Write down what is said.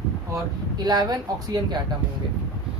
और 11 ऑक्सीजन के एटम होंगे।